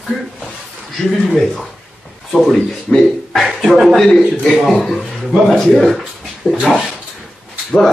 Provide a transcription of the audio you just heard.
Que je vais lui mettre. Sois poli. Mais tu vas compter les... Ma matière, là. Voilà.